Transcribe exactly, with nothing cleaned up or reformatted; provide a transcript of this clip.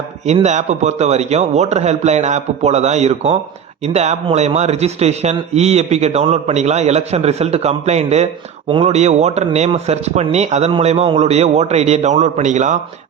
இந்த ஆப்பை பொறுத்த வரைக்கும் voter helpline app போல தான் இருக்கும். இந்த ஆப் மூலயமா ரிஜிஸ்ட்ரேஷன், இ எபிக்கை டவுன்லோட் பண்ணிக்கலாம். Election result, complaint, உங்களுடைய ஓட்டர் நேமை சர்ச் பண்ணி அதன் மூலயமா உங்களுடைய ஓட்டர் ஐடியை டவுன்லோட் பண்ணிக்கலாம்.